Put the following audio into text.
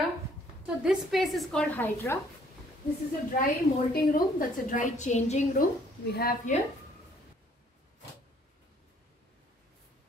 So this space is called Hydra. This is a dry molting room. That's a dry changing room we have here.